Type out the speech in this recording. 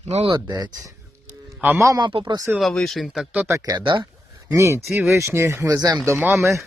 Молодець. А мама попросила вишень, так то таке, да? Ні, ці вишні веземо до мами.